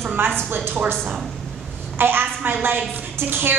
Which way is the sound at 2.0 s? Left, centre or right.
Right.